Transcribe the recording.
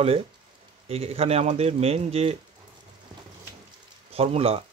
তাহলে এখানে আমাদের মেন যে ফর্মুলা।